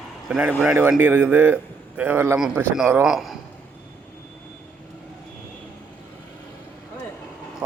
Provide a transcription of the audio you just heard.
பின்னாடி பின்னாடி வண்டி இருக்குது, தேவையில்லாமல் பிரச்சனை வரும்.